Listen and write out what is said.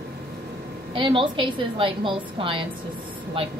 And in most cases, like most clients just like